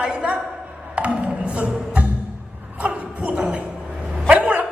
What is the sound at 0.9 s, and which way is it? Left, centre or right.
Music, right.